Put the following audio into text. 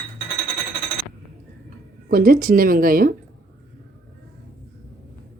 கொஞ்சம் சின்ன வெங்காயம்.